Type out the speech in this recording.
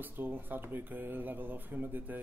Used to such big level of humidity.